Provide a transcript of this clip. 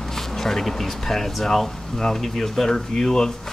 Try to get these pads out, and I'll give you a better view of